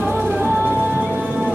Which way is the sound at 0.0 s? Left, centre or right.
Right.